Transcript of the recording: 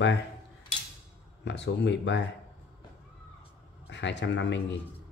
Mã số 13, 250.000.